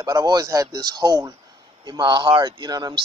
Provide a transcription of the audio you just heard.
But I've always had this hole in my heart, you know what I'm